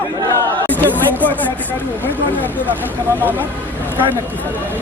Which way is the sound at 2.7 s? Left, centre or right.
Right.